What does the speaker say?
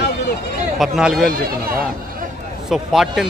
14,000 చెప్పినారా? So 14.